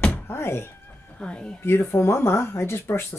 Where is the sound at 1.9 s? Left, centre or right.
Left.